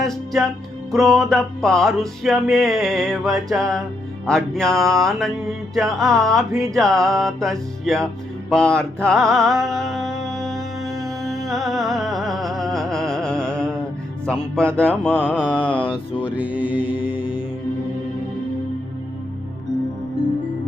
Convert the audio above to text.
క్రోధ పారుష్యమేవ చ అజ్ఞానం చ ఆభిజాతస్య పార్థ సంపదమాసురీ.